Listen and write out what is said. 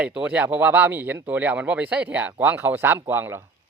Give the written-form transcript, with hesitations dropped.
ตัวแท้ เพราะว่าบ่าวมีเห็นตัวแล้ว มันบ่ไปไสแท้ กวางเขาสามกวางเหรอ